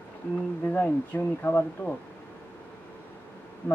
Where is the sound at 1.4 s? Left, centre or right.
Left.